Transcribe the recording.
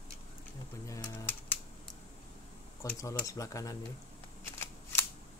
Dia punya controller sebelah kanan ni.